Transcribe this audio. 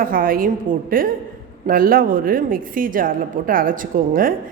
காயும் போட்டு நல்லா ஒரு மிக்சி ஜாரில் போட்டு அரைச்சிக்கோங்க.